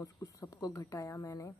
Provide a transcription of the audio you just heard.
उस सबको घटाया मैंने।